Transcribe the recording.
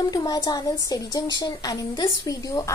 Welcome to my channel Study Junction, and in this video